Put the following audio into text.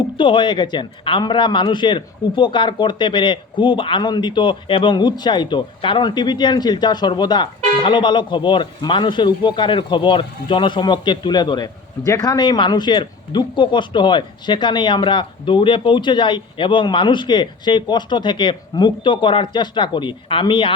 মুক্ত হয়ে গেছেন। আমরা মানুষের উপকার করতে পেরে খুব আনন্দিত এবং উৎসাহিত, কারণ টিভি10 শিলচর সর্বদা ভালো ভালো খবর, মানুষের উপকারের খবর জনসমক্ষে তুলে ধরে। যেখানেই মানুষের দুঃখ কষ্ট হয়, সেখানেই আমরা দৌড়ে পৌঁছে যাই এবং মানুষকে সেই কষ্ট থেকে মুক্ত করার চেষ্টা করি। আমি।